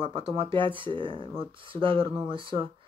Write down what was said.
Потом опять вот сюда вернулась, все.